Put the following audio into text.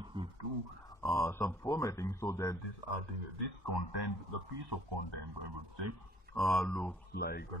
To do some formatting so that this article, this content, the piece of content I would say, looks like.